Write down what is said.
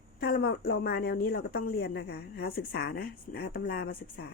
ถ้าเรามาแนวนี้เราก็ต้องเรียนนะคะ หาศึกษานะหาตำรามาศึกษา